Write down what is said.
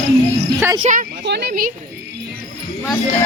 सायशा, कोण आहे मी?